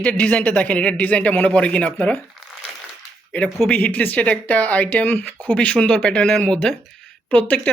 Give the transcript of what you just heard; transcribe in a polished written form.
এটার ডিজাইনটা দেখেন, এটার ডিজাইনটা মনে পড়ে কিনা আপনারা। এটা খুবই হিটলিস্টেড একটা আইটেম, খুবই সুন্দর প্যাটার্নের মধ্যে। প্রত্যেকটা।